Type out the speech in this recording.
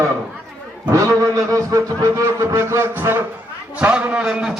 వెలుగొండ తీసుకొచ్చి ప్రతి ఒక్క ఎకరాకు సాగునీరు అందించారు.